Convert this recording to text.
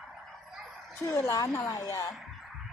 ชื่อร้านอะไรอ่ะ